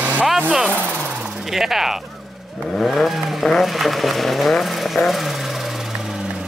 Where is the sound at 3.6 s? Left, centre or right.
Centre.